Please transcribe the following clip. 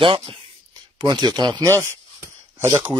Pointure 39. هذا.